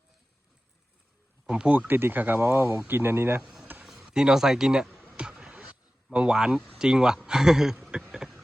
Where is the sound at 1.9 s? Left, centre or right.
Right.